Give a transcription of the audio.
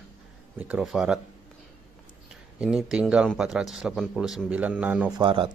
Mikrofarad. Ini tinggal 489 nanofarad.